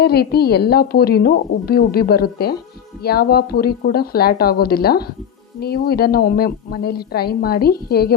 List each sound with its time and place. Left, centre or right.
0.0 s a woman's voice: left